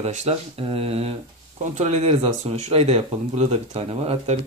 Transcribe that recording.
Arkadaşlar. Kontrol ederiz az sonra. Şurayı da yapalım. Burada da bir tane var. Hatta bir